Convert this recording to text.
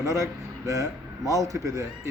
Ve Maltepe'de.